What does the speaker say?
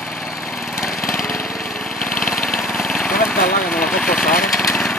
Guarda là che me lo so portare.